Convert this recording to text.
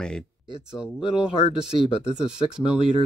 Made. It's a little hard to see, but this is 6 milliliters.